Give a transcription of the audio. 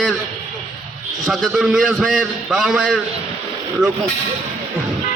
সাজ্জাদুল মিরাজ ভাইয়ের বাবা মায়ের।